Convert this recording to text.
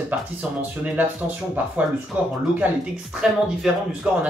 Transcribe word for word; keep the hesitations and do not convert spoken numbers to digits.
Cette partie sans mentionner l'abstention, parfois le score en local est extrêmement différent du score en